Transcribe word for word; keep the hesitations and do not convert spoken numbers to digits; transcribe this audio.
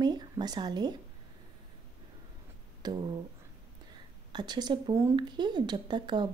में मसाले। तो अच्छे से भून के जब तक।